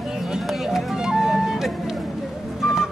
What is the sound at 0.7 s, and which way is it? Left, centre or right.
Music, centre.